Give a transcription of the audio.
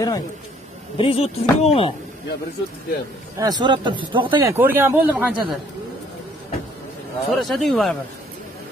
Bermang. 130 ga yo'qmi? Yo, 130 deyapti. Ha, so'rab turibsiz. To'xtagan, ko'rgan bo'ldim qanchadir. So'rashadi-yu baribir.